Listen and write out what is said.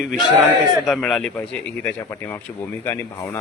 विश्रांती सुद्धा मिळाली पाहिजे, ही त्याच्या पाठीमागची भूमिका आणि भावना.